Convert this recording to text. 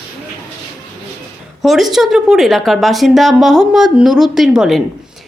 হরিশ্চন্দ্রপুর এলাকার বাসিন্দা মোহাম্মদ নুরুদ্দিন বলেন,